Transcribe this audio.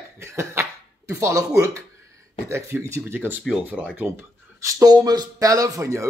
Toevallig ook het ek vir jou ietsie wat jy kan speel vir daai klomp Stormers pelle van jou.